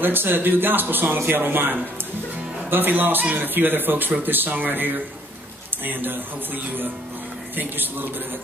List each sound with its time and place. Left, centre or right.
0.0 s a man's voice: right